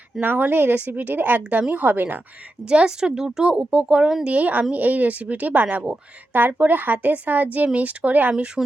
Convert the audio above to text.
না হলে এই রেসিপিটির একদমই হবে না। জাস্ট দুটো উপকরণ দিয়েই আমি এই রেসিপিটি বানাবো। তারপরে হাতের সাহায্যে মিক্সড করে আমি।